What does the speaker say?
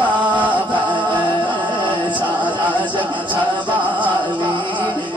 है, सारा जग सवाली।